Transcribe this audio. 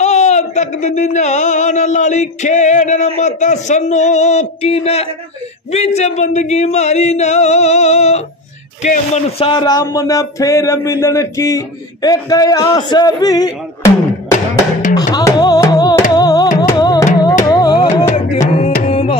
तख्त निन्यान लाली खेड़न माता सनो की ने बीच बंदगी मारी न के मनसा राम ने फेर मिलन की एक आस भी। हाँ।